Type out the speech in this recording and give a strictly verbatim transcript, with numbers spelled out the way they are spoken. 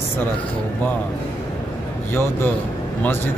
سره توبه، یو د مسجد.